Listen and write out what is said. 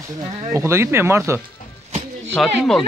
Okula gitmiyor mu Marto? Tatil mi oldu?